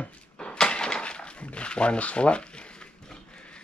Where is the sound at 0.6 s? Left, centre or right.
Left.